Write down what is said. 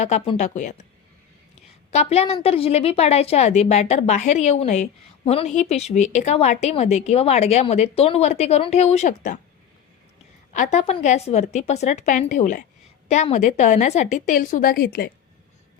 कापून टाकूयात. कापल्यानंतर जिलेबी पाडायच्या आधी बॅटर बाहेर येऊ नये म्हणून ही पिशवी एका वाटीमध्ये किंवा वाडग्यामध्ये तोंड वरती करून ठेवू शकता. आता आपण गॅसवरती पसरट पॅन ठेवलाय, त्यामध्ये तळण्यासाठी तेलसुद्धा घेतलंय.